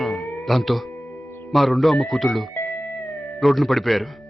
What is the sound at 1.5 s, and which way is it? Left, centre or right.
A man's voice, centre.